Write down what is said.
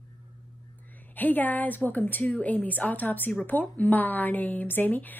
Hey guys, welcome to Amy's Autopsy Report. My name's Amy.